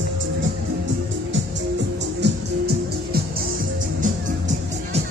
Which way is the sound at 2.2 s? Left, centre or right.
Right.